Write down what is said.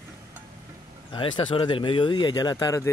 A estas horas del mediodía, ya la tarde.